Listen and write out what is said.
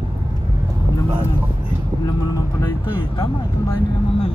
Alam mo naman pala ito eh. Tama, itong bahay nila Mama.